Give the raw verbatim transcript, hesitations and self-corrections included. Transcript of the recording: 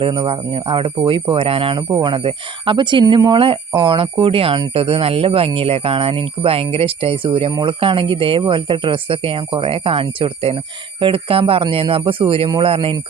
എന്ന് പറഞ്ഞു. അവിടെ പോയി പോരാനാണ് പോണത്. അപ്പോൾ ചിന്നുമോളെ ഓണക്കൂടിയാണ് കേട്ടത്. നല്ല ഭംഗിയില്ലേ കാണാൻ? എനിക്ക് ഭയങ്കര ഇഷ്ടമായി. സൂര്യമോൾക്കാണെങ്കിൽ ഇതേപോലത്തെ ഡ്രസ്സൊക്കെ ഞാൻ കുറേ കാണിച്ചു കൊടുത്തേനു, എടുക്കാൻ പറഞ്ഞേന്നു. അപ്പോൾ സൂര്യമോൾ പറഞ്ഞു എനിക്ക്.